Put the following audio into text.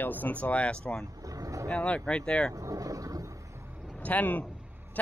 Since the last one. Yeah, look, right there. 10.